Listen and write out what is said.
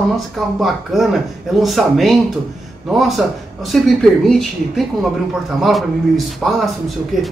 Nossa, carro bacana, é lançamento. Nossa, você me permite, tem como abrir um porta-malas para mim o espaço, não sei o quê.